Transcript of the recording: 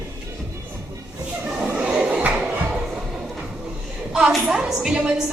А зараз біля мене.